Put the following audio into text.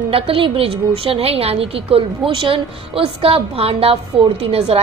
नकली बृजभूषण है यानी कि कुलभूषण, उसका भांडा फोड़ती नजर आई।